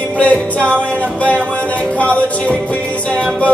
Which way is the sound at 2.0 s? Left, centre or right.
Left.